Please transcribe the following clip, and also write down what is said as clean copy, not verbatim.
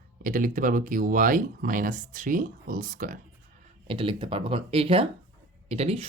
এটা লিখতে পারবো কি? Y minus three whole square, এটা লিখতে পারবো, কারণ এইটা এটারই।